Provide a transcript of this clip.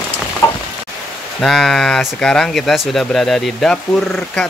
Nah, sekarang kita sudah berada di dapur Kak.